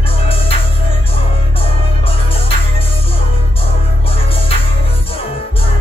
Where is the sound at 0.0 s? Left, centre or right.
Left.